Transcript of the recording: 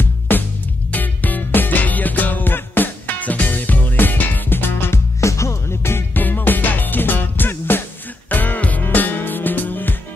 There you go, the honey pony. Honey people more like it too.